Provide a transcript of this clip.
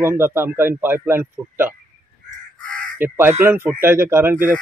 Problem जाता आमकां pipeline फुट्टा. ते पायपलायन फुट्टा हेजें कारण कितें?